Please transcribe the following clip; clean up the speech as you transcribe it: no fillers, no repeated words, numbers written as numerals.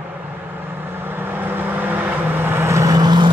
(no speech)